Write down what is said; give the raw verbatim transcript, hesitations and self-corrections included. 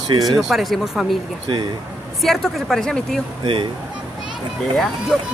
Y si no parecemos familia. Sí. ¿Cierto que se parece a mi tío? Sí. Vea. Yo,